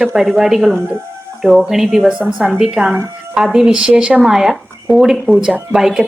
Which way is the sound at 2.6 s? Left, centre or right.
Centre.